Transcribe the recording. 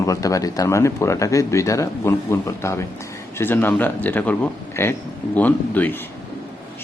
করতে পারি, তার মানে পুরোটাকে 2 দ্বারা গুণ করতে হবে। সেজন্য আমরা যেটা করব, 1 গুণ 2।